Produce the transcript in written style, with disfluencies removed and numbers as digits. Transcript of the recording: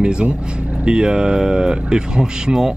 Maison. Et franchement,